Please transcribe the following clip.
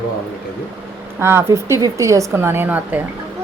Omelette ఇది. 50-50 చేసుకున్నా నేను అత్తయ్య.